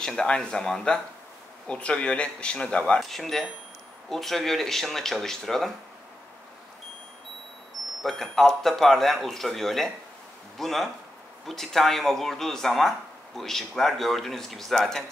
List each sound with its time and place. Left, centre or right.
0.0 s speech: centre
3.0 s speech: centre
8.0 s speech: centre